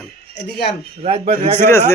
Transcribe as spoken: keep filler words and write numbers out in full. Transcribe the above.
এদিকে আন। রাত বাজে। সিরিয়াসলি।